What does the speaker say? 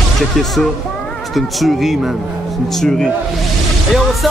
Checkez ça. C'est une tuerie, man. C'est une tuerie. Hey yo, what's